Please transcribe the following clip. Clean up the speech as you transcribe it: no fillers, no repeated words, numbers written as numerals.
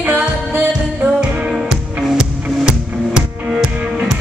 I'd never know.